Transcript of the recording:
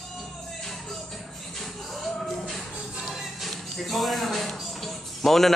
Mauna na.